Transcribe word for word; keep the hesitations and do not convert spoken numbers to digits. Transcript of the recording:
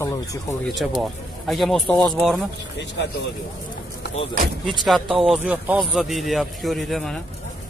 Чехол gacha bor. Aka, мост ovoz bormi? Hech qayerda ovoz yo'q. Toza. Hech qayerda ovoz yo'q, toza deyilyapti, ko'ringlar mana.